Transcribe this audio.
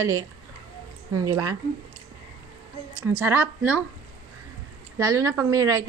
Di ba? Ang sarap, no? Lalo na pag may right.